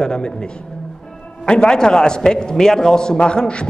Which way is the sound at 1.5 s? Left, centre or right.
Centre.